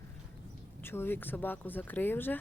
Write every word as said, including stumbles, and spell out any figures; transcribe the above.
Чоловік собаку закрив вже.